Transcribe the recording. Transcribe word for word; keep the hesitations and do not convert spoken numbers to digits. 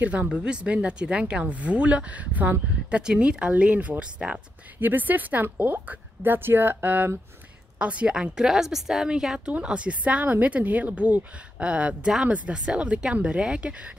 Ervan bewust bent dat je dan kan voelen van dat je niet alleen voor staat. Je beseft dan ook dat je, um, als je aan kruisbestuiving gaat doen, als je samen met een heleboel uh, dames datzelfde kan bereiken,